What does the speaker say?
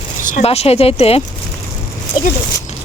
বাসায় যাইতে। এটা।